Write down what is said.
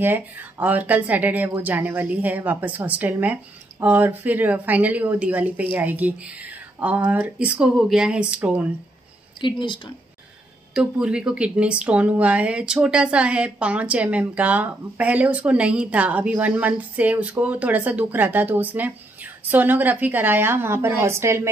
है और कल सैटरडे वो जाने वाली है वापस हॉस्टल में और फिर फाइनली वो दिवाली पे ही आएगी। और इसको हो गया है stone, kidney stone. तो पूर्वी को किडनी स्टोन हुआ है, छोटा सा है 5 mm का। पहले उसको नहीं था, अभी 1 मंथ से उसको थोड़ा सा दुख रहा था तो उसने सोनोग्राफी कराया वहाँ पर हॉस्टल में।